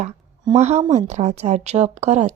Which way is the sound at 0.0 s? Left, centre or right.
Right.